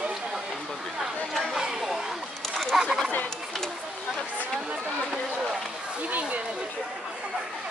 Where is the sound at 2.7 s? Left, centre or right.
Centre.